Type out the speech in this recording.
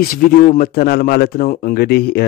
ቪዲዮ መተናል ማለት ነው። እንግዲህ።